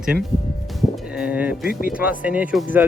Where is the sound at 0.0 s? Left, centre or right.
Centre.